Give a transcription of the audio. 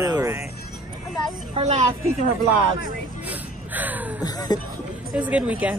Her last piece of her vlog. It was a good weekend.